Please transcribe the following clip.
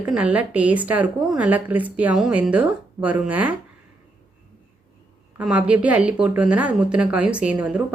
நல்லா டேஸ்ட்டாக இருக்கும், நல்லா கிறிஸ்பியாகவும் வெந்து வருங்க. நம்ம அப்படி அப்படியே அள்ளி போட்டு வந்தோன்னா அது முத்தினக்காயும் சேர்ந்து வந்துடும்.